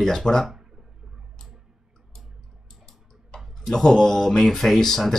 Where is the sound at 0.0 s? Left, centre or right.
Centre.